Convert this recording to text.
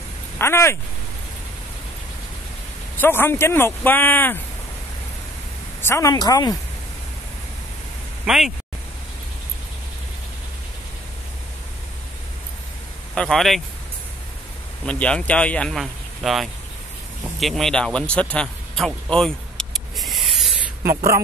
Anh ơi, số 0913 650 mấy. Thôi khỏi đi, mình giỡn chơi với anh mà. Rồi, một chiếc máy đào bánh xích ha. Trời ơi, một rong.